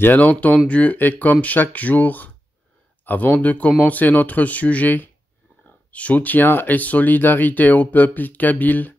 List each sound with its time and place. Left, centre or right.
0.0 s speech: left